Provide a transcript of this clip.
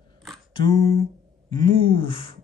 To move.